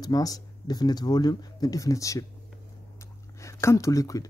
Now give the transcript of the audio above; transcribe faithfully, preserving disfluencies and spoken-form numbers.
Mass, definite volume, then definite shape. Come to liquid.